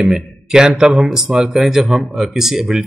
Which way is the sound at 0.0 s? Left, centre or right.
Centre.